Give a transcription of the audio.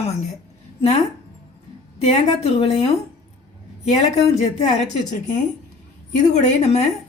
வாங்க. நான் தேங்காய் துருவலையும் ஏலக்காயும் சேர்த்து அரைச்சி வச்சுருக்கேன். இது கூட நம்ம